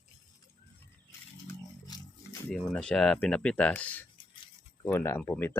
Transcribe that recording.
Hindi mo na siya pinapitas. Ikaw na ang pumitas.